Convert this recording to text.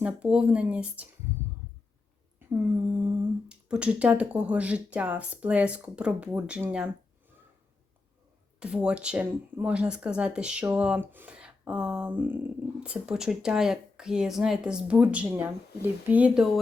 Наповненість, почуття такого життя, всплеску, пробудження творче. Можна сказати, що це почуття, як, знаєте, збудження, лібідо.